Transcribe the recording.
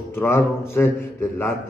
Postráronse delante.